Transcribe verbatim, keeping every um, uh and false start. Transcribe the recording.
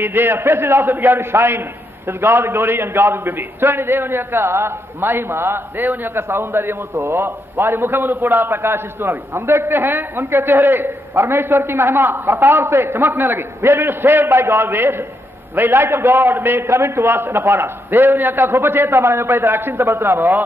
Their faces also began to shine with God's glory and God's beauty. చూడండి, దేవుని యొక్క మహిమ, దేవుని యొక్క సౌందర్యముతో వారి ముఖములు కూడా ప్రకాశిస్తున్నవి. हम देखते हैं उनके चेहरे परमेश्वर की महिमा प्रताप से चमकने लगे। We have been saved by God's grace. The light of God may come into us and upon us. దేవుని యొక్క కృపచేత మనం ఎప్పుడైతే రక్షించబడుతున్నామో.